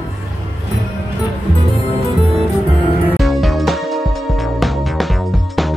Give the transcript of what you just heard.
(no speech)